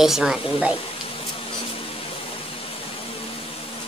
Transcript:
Guys, yung ating bike.